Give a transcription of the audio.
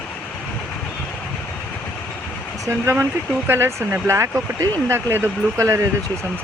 So ఇందులో మనకి 2 colours ఉన్నాయి. బ్లాక్ ఒకటి, ఇందాక ఏదో బ్లూ కలర్ ఏదో చూసాం.